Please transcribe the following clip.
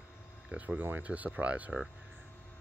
Because we're going to surprise her.